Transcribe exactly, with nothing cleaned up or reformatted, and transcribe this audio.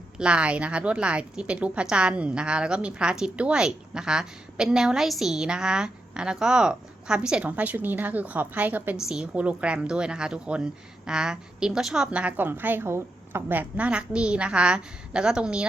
ลายนะคะลวดลายที่เป็นรูปพระจันทร์นะคะ แล้วก็มีพระอาทิตย์ด้วยนะคะ เป็นแนวไล่สีนะคะแล้วก็ความพิเศษของไพ่ชุดนี้นะคะ คือขอบไพ่เขาเป็นสีโฮโลแกรมด้วยนะคะ ทุกคนนะดิมก็ชอบนะคะ กล่องไพ่เขาออกแบบน่ารักดีนะคะ แล้วก็ตรงนี้